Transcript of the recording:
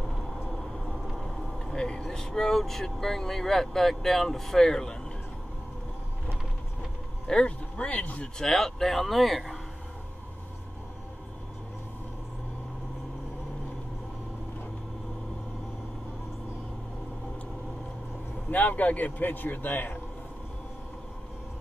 Okay, this road should bring me right back down to Fairland. There's the bridge that's out down there. Now I've got to get a picture of that.